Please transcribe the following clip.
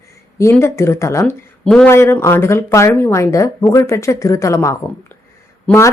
இந்த திருத்தலம் 3000 ஆண்டுகள் பழமை வாய்ந்த புகழ்பெற்ற திருத்தலமாகும்.